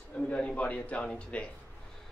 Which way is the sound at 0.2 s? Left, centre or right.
Centre.